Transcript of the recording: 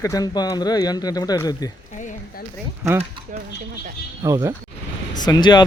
ಹೆಂಗಪ್ಪ ಅಂದ್ರೆ 8 ಗಂಟೆ ಮಟ್ಟ ಇರ್ತೈತಿ. ಎಂಟಲ್ರಿ. ಹಾಂ. 7 ಗಂಟೆ ಮಟ್ಟ. ಹೌದಾ? ಸಂಜೆ.